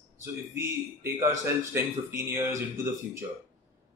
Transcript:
So if we take ourselves 10-15 years into the future,